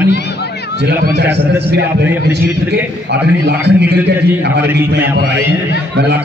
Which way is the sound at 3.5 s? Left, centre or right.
Right.